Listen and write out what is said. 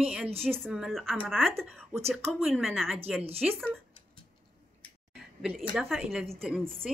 الجسم من الأمراض وتقوي المناعة ديال الجسم. بالإضافة إلى فيتامين سي.